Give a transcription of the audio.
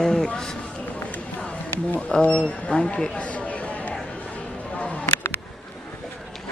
Bags, more UGG blankets.